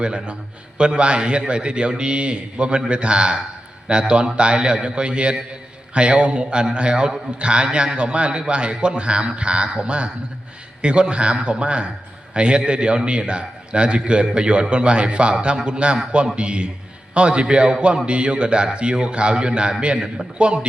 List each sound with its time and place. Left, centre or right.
0.0 s a man's voice: right